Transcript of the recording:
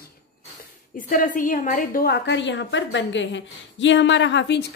इस तरह से ये हमारे दो आकार यहाँ पर बन गए हैं। ये हमारा हाफ इंच।